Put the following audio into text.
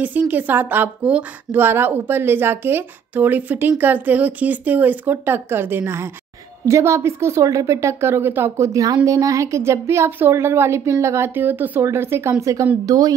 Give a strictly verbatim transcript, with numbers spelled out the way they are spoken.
Finishing के साथ आपको दोबारा ऊपर ले जाके थोड़ी फिटिंग करते हुए खींचते हुए इसको टक कर देना है। जब आप इसको शोल्डर पे टक करोगे तो आपको ध्यान देना है कि जब भी आप शोल्डर वाली पिन लगाते हो तो शोल्डर से कम से कम दो।